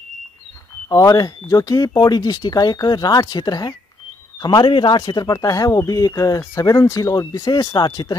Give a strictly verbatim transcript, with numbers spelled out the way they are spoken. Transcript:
और जो कि पौड़ी डिस्ट्रिक्ट का एक राठ क्षेत्र है। हमारे भी राठ क्षेत्र पड़ता है, वो भी एक संवेदनशील और विशेष राठ क्षेत्र।